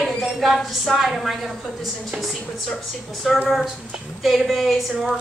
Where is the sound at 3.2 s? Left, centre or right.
Centre.